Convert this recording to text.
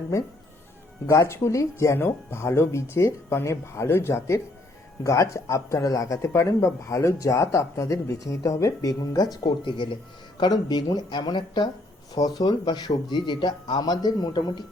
রাখবেন গাছগুলি যেন ভালো বীজের, মানে ভালো জাতের গাছ আপনারা লাগাতে পারেন বা ভালো জাত আপনাদের বেছে নিতে হবে বেগুন গাছ করতে গেলে। কারণ বেগুন এমন একটা ফসল বা সবজি যেটা আমাদের মোটামুটি।